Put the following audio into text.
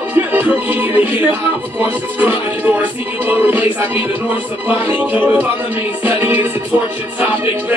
Crookie in the hip hop, of course it's chronic. If I were seeking photo blaze, I'd be the Norse upon it. Yo, if I'm the main study, it's a torture topic.